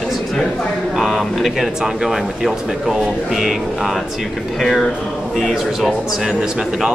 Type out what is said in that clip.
Institute. And again, it's ongoing with the ultimate goal being to compare these results and this methodology.